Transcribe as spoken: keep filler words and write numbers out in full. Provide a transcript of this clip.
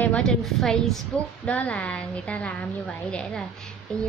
Em ở trên Facebook đó là người ta làm như vậy để là như.